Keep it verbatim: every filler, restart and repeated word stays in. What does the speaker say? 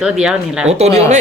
ตัวเดียวนี่ล่ะ โอ้ตัวเดียวเลย